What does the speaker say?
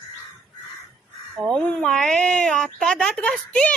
ओ my, आता दात घासते.